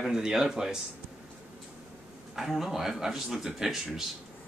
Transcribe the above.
Happened to the other place? I don't know. I've just looked at pictures.